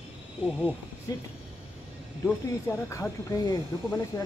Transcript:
ओहो शिट दोस्तों, ये चारा खा चुके हैं। देखो मैंने चारा।